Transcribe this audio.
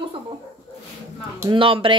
No, hombre.